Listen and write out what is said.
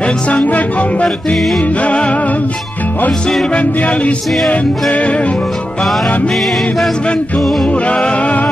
En sangre convertidas, hoy sirven de aliciente para mi desventura.